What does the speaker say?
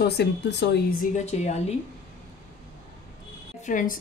So simple, so ఈజీగా చేయాలి friends.